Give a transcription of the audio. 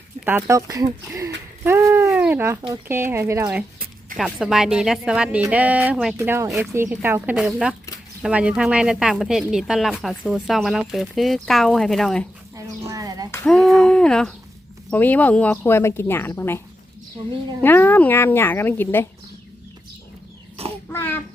ตาตก เฮ้ยเนาะโอเคให้พี่น้องเอ้ย กลับสบายดีและสวัสดีเด้อไว้พี่น้อง FC คือเก่าคือเดิมเนาะระหว่างอยู่ทางในและต่างประเทศดีต้อนรับเข้าสู่ซ่องมาน้องเปียวคือเก่าให้พี่น้องเอ้ย ได้ลงมาเลยได้ เฮ้ยเนาะบ่มีบ่งัวควายมากินหญ้าพวกไหน บ่มีเลย งามงามหญ้ากำลังกินเด้ มา